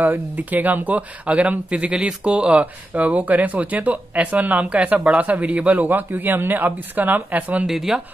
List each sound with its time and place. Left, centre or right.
0.0 s speech: right
5.9 s speech: right
7.6 s speech: centre